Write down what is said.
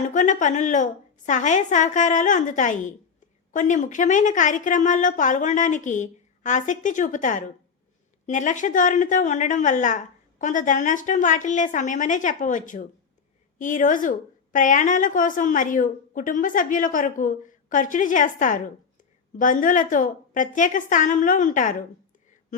అనుకున్న పనుల్లో సహాయ సహకారాలు అందుతాయి. కొన్ని ముఖ్యమైన కార్యక్రమాల్లో పాల్గొనడానికి ఆసక్తి చూపుతారు. నిర్లక్ష్య ధోరణితో ఉండడం వల్ల కొంత ధననష్టం వాటిల్లే సమయమనే చెప్పవచ్చు. ఈరోజు ప్రయాణాల కోసం మరియు కుటుంబ సభ్యుల కొరకు ఖర్చులు చేస్తారు. బంధువులతో ప్రత్యేక స్థానంలో ఉంటారు.